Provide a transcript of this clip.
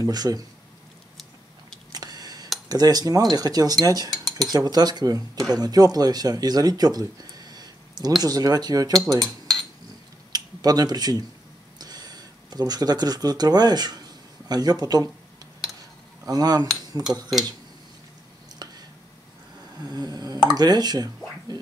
Небольшой. Когда я снимал, я хотел снять, как я вытаскиваю, типа она теплая вся, и залить теплой. Лучше заливать ее теплой по одной причине. Потому что когда крышку закрываешь, а ее потом, она, ну как сказать, горячая.